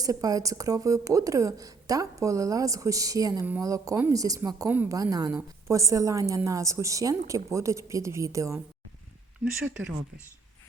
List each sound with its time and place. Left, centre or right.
0.0 s speech: centre